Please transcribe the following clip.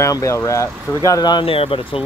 Round bale wrap. So we got it on there, but it's a